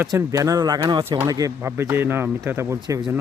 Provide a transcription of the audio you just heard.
পাচ্ছেন ব্যানারও লাগানো আছে, অনেকে ভাববে যে না মিথ্যা কথা বলছে, ওই জন্য।